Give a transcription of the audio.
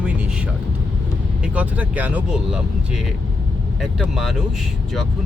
নিঃস্বার্থ। এই কথাটা কেন বললাম যে একটা মানুষ যখন